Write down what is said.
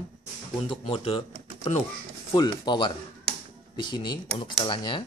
Untuk mode penuh, full power. Di sini untuk setelannya.